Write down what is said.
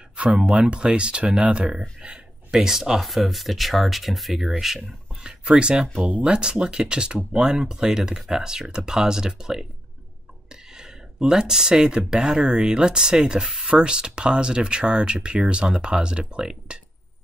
from one place to another based off of the charge configuration. For example, let's look at just one plate of the capacitor, the positive plate. Let's say the first positive charge appears on the positive plate.